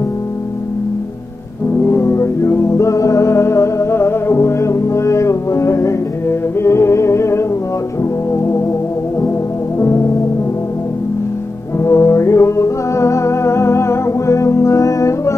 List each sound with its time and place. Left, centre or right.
1.9 s music: left
8.0 s organ: left
9.8 s music: left
11.8 s music: left